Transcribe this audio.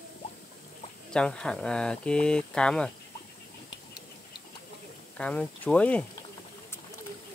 Chẳng hạn cái cam à, cam chuối.